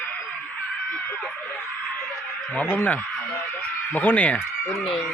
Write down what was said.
Apa menang? Mau kuning eh? Kuning.